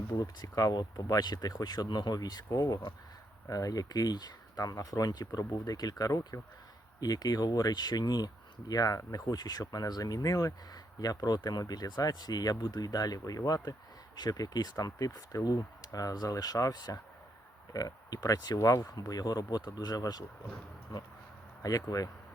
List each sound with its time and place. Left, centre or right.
0.1 s speech: left
7.0 s speech: left
18.8 s speech: left